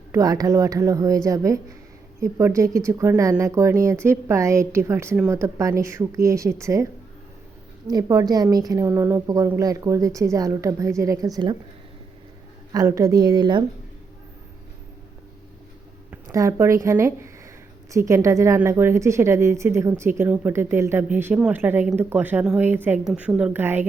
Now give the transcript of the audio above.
একটু আঠালো আঠালো হয়ে যাবে। এ পর্যায়ে কিছুক্ষণ রান্না করে নিয়েছি, প্রায় 80% মতো পানি শুকিয়ে এসেছে। এ পর্যায়ে আমি এখানে অন্য অন্য উপকরণগুলো অ্যাড করে দিচ্ছি। যে আলুটা ভেজে রেখেছিলাম আলুটা দিয়ে দিলাম। তারপর এখানে চিকেনটা যে রান্না করে রেখেছি সেটা দিয়ে দিচ্ছি। দেখুন চিকেনের উপরে তেলটা ভেসে মশলাটা কিন্তু কষানো হয়ে গেছে, একদম সুন্দর গায়ে।